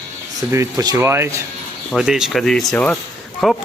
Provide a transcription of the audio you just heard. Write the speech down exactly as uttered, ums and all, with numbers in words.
Собі відпочивають. Водичка, дивіться, от. Хоп.